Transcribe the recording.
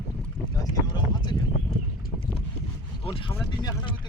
আজকে ওরম হচ্ছে কেন? কোন সামনের দিক নিয়ে হাঁটা করতে।